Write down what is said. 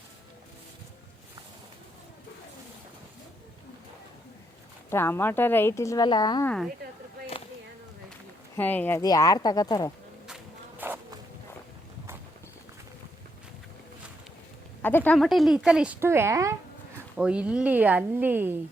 Tomato right ಇಲ್ವಲ್ಲ? ಹೇ, ಅದು ಯಾರು ತಗೋತಾರೆ? ಅದೇ ಟೊಮೊಟೊ ಇಲ್ಲಿ ಇತ್ತಲ್ಲ ಇಷ್ಟುವೇ. ಓ, ಇಲ್ಲಿ ಅಲ್ಲಿ.